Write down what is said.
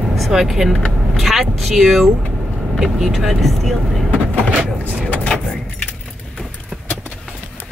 So I can catch you if you try to steal things. I don't steal anything.